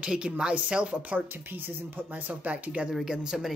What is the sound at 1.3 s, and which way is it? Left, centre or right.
Speech, right.